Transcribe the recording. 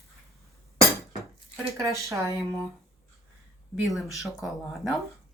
Прикрашаємо білим шоколадом.